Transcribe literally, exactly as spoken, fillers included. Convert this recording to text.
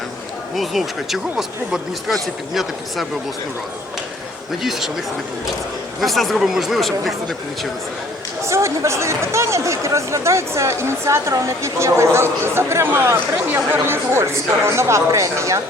Ну, знову ж таки, чергова спроба адміністрації підм'яти під себе обласну раду. Надіюся, що в них це не вийде. Ми все зробимо можливе, щоб в них це не вийшло. Сьогодні важливі питання, деякі розглядаються, ініціатором яких є ви. Зокрема, премія Горліс Горського, нова премія.